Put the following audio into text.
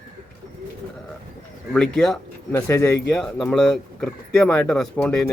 വിളിക്കുക, മെസ്സേജ് അയക്കുക, നമ്മൾ കൃത്യമായിട്ട് റെസ്പോണ്ട് ചെയ്യുന്ന.